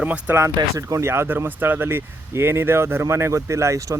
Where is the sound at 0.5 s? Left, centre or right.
Right.